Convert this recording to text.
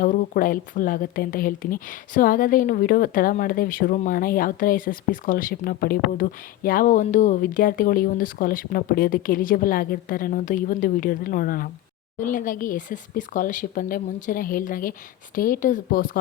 ಅವ್ರಿಗೂ ಕೂಡ ಹೆಲ್ಪ್ಫುಲ್ ಆಗುತ್ತೆ ಅಂತ ಹೇಳ್ತೀನಿ. ಸೊ ಹಾಗಾದರೆ ಇನ್ನು ವಿಡಿಯೋ ತಡ ಮಾಡದೆ ಶುರು ಮಾಡೋಣ. ಯಾವ ಥರ SSP ಸ್ಕಾಲರ್ಶಿಪ್ನ ಪಡಿಬೋದು, ಯಾವ ಒಂದು ವಿದ್ಯಾರ್ಥಿಗಳು ಈ ಒಂದು ಸ್ಕಾಲರ್ಶಿಪ್ನ ಪಡೆಯೋದಕ್ಕೆ ಎಲಿಜಿಬಲ್ ಆಗಿರ್ತಾರೆ ಅನ್ನೋದು ಈ ಒಂದು ವಿಡಿಯೋದಲ್ಲಿ ನೋಡೋಣ. ಮೊದಲನೇದಾಗಿ SSP scholarship ಅಂದರೆ ಮುಂಚೆನೇ ಹೇಳ್ದಾಗೆ ಸ್ಟೇಟ್.